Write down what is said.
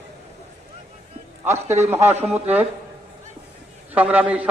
আজকের এই মহাসমুদ্রের সংগ্রামী।